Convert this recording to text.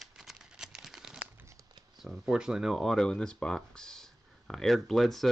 So unfortunately, no auto in this box. Eric Bledsoe,